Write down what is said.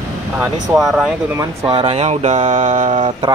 Nah, ini suaranya teman-teman, suaranya udah